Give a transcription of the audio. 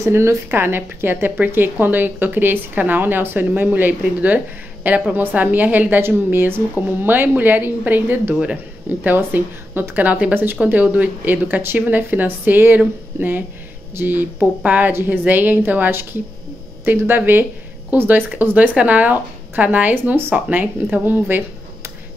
Não ficar, né? Porque até porque quando eu criei esse canal, né, Alcione Mãe Mulher Empreendedora, era pra mostrar a minha realidade mesmo como mãe, mulher e empreendedora. Então, assim, no outro canal tem bastante conteúdo educativo, né, financeiro, né, de poupar, de resenha. Então, eu acho que tem tudo a ver com os dois canais num só, né? Então, vamos ver.